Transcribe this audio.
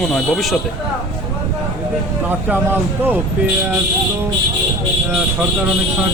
মনে হয় ভবিষ্যতে? কাঁচা মাল তো, পেঁয়াজ তো সরকার অনেক সময়।